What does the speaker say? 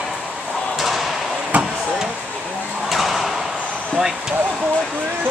Point.